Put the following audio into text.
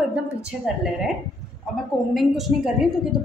एकदम पीछे कर ले रहे हैं और मैं कोम्बिंग कुछ नहीं कर रही हूँ क्योंकि।